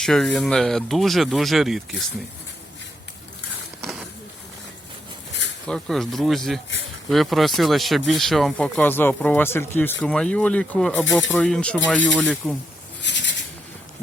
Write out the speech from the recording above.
Що він дуже-дуже рідкісний. Також, друзі, ви просили, щоб більше вам показував про Васильківську майоліку або про іншу майоліку.